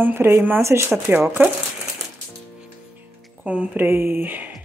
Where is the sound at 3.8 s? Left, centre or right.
Right.